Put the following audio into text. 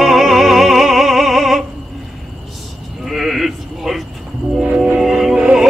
Steso Arturo.